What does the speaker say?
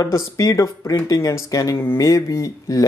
But the speed of printing and scanning may be less.